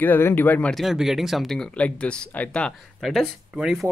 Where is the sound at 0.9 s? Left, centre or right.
Centre.